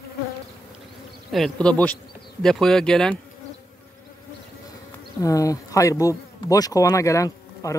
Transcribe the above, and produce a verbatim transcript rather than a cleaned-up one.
Evet, bu da boş depoya gelen, e, hayır bu boş kovana gelen arı.